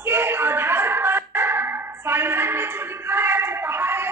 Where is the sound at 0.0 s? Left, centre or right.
Right.